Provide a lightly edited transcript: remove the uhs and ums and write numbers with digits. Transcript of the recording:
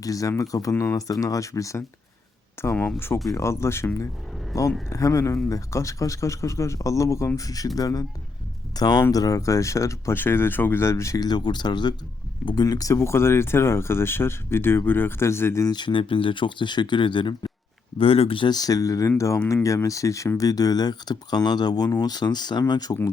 Gizemli kapının anahtarını aç bilsen. Tamam, çok iyi. Atla şimdi. Lan hemen önünde. Kaç kaç kaç kaç kaç. Atla bakalım şu çitlerden. Tamamdır arkadaşlar. Paçayı da çok güzel bir şekilde kurtardık. Bugünlük de bu kadar yeter arkadaşlar. Videoyu buraya kadar izlediğiniz için hepinize çok teşekkür ederim. Böyle güzel serilerin devamının gelmesi için videoya like atıp kanala da abone olursanız hemen çok mutlu.